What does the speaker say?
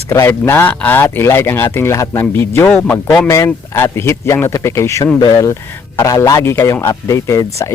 Subscribe na at i-like ang ating lahat ng video, mag-comment at i-hit yung notification bell para lagi kayong updated sa